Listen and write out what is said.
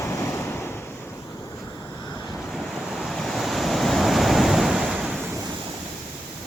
(no speech)